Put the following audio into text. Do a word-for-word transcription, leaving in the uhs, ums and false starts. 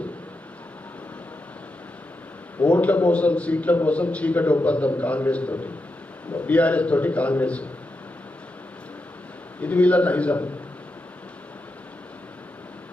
ఓట్ల కోసం, సీట్ల కోసం చీకటి ఒప్పందం కాంగ్రెస్ తోటి, బీఆర్ఎస్ తోటి కాంగ్రెస్. ఇది వీళ్ళ నైజం.